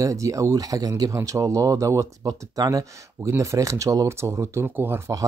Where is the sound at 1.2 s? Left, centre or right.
Right.